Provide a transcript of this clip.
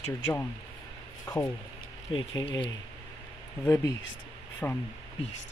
John Cole, aka The Beast from Beast.